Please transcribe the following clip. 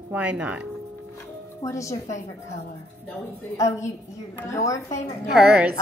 Why not? What is your favorite color? Oh, your favorite color? Hers.